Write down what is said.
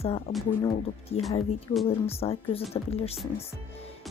Abone olup diğer videolarımıza göz atabilirsiniz.